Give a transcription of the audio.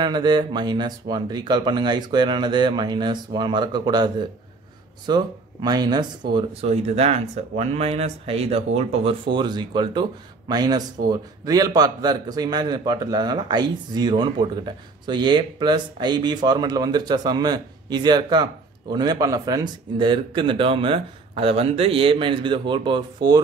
என்னது? -1. ரீகால் பண்ணுங்கள். ஐ ஸ்கொயர் ஆனது -1, மறக்கக்கூடாது. ஸோ -4. ஸோ இதுதான் answer. 1 minus I the whole power 4 is equal to -4. Real part தான் இருக்குது. So imaginary part இல்லை, அதனால் ஐ ஜீரோன்னு போட்டுக்கிட்டேன். ஸோ ஏ ப்ளஸ் ஐபி ஃபார்மெட்டில் வந்துருச்சா? சம்மு ஈஸியாக இருக்கா? ஒன்றுமே பண்ணல ஃப்ரெண்ட்ஸ். இந்த இருக்குது இந்த டேர்மு, அதை வந்து a minus b the whole power 4.